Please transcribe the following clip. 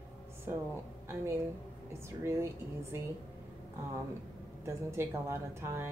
So, I mean, it's really easy. Doesn't take a lot of time.